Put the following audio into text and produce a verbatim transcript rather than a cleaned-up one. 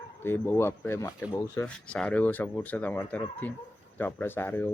તો એ બહુ આપણે માટે બહુ છે સારો એવો સપોર્ટ છે તમારા તરફથી. તો આપણે સારો એવો.